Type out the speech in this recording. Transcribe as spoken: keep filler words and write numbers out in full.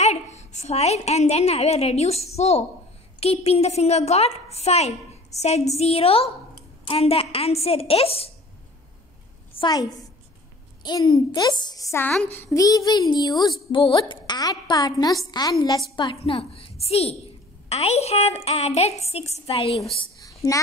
Add five and then I will reduce four. Keeping the finger got five. Set zero and the answer is five. In this sum, we will use both add partners and less partner. See, I have added six values. Now